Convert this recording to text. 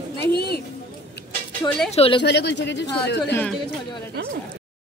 नहीं, छोले छोले छोले कुलचे के जो छोले कुलचे के छोले वाला टेस्ट।